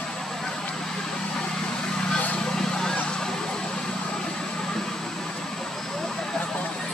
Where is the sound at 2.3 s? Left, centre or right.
Centre.